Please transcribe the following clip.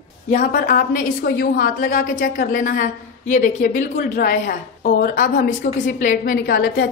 यहाँ पर आपने इसको यूं हाथ लगा के चेक कर लेना है। ये देखिए बिल्कुल ड्राई है। और अब हम इसको किसी प्लेट में निकाल लेते हैं।